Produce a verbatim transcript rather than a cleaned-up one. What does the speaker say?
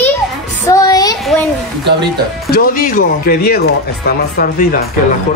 Soy Wendy. Y Cabrita. Yo digo que Diego está más ardida que la